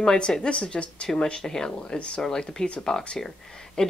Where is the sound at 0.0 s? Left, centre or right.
Centre.